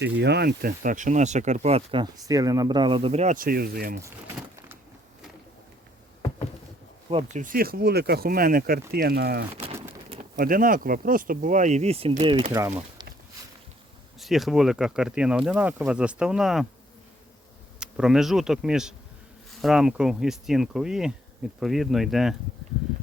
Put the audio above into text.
Гіганти, так що наша Карпатка сили набрала добрячої в зиму. Хлопці, у всіх вуликах у мене картина одинакова, просто буває 8-9 рамок. У всіх вуликах картина одинакова, заставна, промежуток між рамкою і стінкою і відповідно йде.